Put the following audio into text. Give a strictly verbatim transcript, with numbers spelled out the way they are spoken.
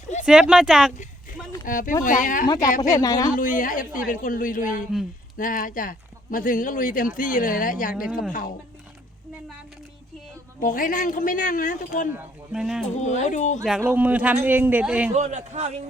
เชฟมาจาก เอ่อพี่หมวยฮะ มาจากประเทศไหนนะ เป็นคนลุยฮะ FC เป็นคนลุยลุย อืม นะคะจ้ะมาถึงก็ลุยเต็มที่เลยแล้วอยากเด็ดกะเพรา นานๆมันมีที บอกให้นั่งเขาไม่นั่งนะทุกคน ไม่นั่ง โอ้โหดู อยากลงมือทำเองเด็ดเอง ข้าวยัง